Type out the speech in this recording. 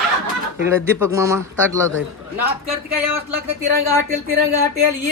इकडे दीपक मामा ताट लावत आहेत. नात करते काय यावंच लागतं. तिरंगा हॉटेल, तिरंगा हॉटेल.